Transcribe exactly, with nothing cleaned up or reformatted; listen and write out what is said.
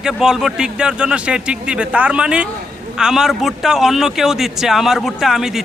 বলবো টিক দেওয়ার জন্য, সে টিক দিবে। তার মানে আমার বুটটা অন্য কেউ দিচ্ছে, আমার বুটটা আমি দিচ্ছি।